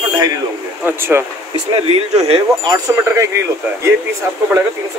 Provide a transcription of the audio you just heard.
2.5 reel होंगे। अच्छा, इसमें रील जो है वो 800 मीटर का एक रील होता है। ये पीस आपको पड़ेगा 300।